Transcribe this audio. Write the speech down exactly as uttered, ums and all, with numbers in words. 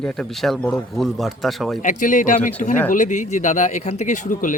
একটা বিশাল বড় ভুল বার্তা সবাই অ্যাকচুয়ালি এটা আমি একটুখানি পৌঁছাচ্ছে, হ্যাঁ। বলে দিই যে দাদা এখান থেকে শুরু করলেন।